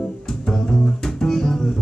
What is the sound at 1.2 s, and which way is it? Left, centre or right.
Music, centre.